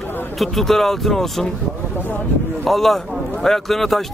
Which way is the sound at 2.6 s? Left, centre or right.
Centre.